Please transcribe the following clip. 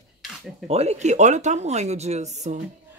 Olha aqui, olha o tamanho disso.